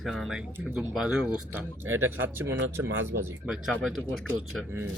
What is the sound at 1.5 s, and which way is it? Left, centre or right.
Speech, right.